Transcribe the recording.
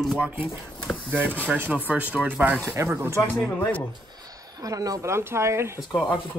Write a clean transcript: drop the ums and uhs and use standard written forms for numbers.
Walking, very professional, first storage buyer to ever go to the moon. Even labeled. I don't know, but I'm tired. It's called Octopus.